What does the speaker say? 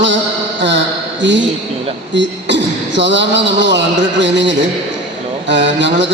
ഈ സാധാരണ നമ്മൾ വളണ്ടിയർ ട്രെയിനിങ്ങിൽ ഞങ്ങളൊക്കെ.